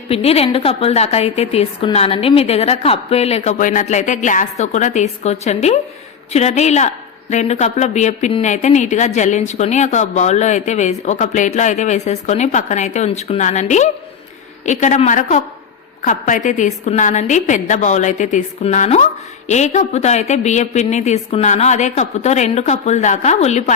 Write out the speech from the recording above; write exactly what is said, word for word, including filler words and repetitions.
పిండి రెండు కప్పుల దాకా అయితే తీసుకున్నానండి. మీ దగ్గర కప్పు లేకపోయినట్లయితే గ్లాస్తో కూడా తీసుకోవచ్చండి. చూడండి, ఇలా రెండు కప్పుల బియ్య పిండిని అయితే నీట్గా జల్లించుకొని ఒక బౌల్లో అయితే వేసి ఒక ప్లేట్లో అయితే వేసేసుకొని పక్కన అయితే ఉంచుకున్నానండి. ఇక్కడ మరొక కప్ అయితే తీసుకున్నానండి. పెద్ద బౌల్ అయితే తీసుకున్నాను. ఏ కప్పుతో అయితే బియ్య పిండిని తీసుకున్నానో అదే కప్పుతో రెండు కప్పుల దాకా ఉల్లిపాయ.